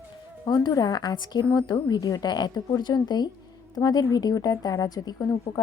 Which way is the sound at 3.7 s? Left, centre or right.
Left.